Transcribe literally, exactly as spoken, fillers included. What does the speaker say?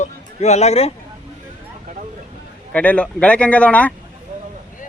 ಇವು ಅಲ್ಲಾಗ್ರಿ ಕಡೆಯಲ್ಲು. ಗಳಕ್ಕೆ ಹೆಂಗದವಣ?